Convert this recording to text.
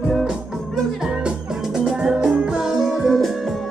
(no speech)